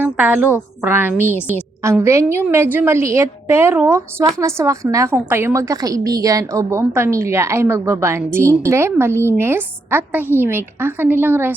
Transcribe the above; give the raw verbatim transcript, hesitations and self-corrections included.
Talo, promise. Ang venue medyo maliit pero swak na swak na kung kayo magkakaibigan o buong pamilya ay magbabanding. Simple, malinis at tahimik ang kanilang restaurant.